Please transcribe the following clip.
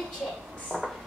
Chicks.